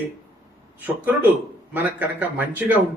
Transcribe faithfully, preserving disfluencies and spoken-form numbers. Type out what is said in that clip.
శుక్రుడు మనకు కనుక మంచిగా ఉంటే.